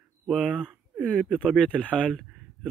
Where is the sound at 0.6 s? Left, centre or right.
Centre.